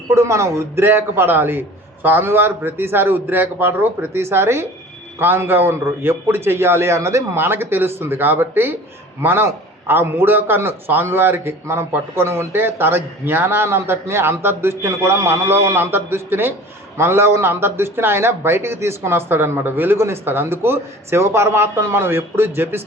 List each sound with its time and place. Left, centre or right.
0.1 s a man's voice: right
7.3 s a man's voice: right